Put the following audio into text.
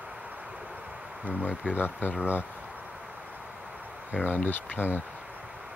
We might be a lot better off here on this planet.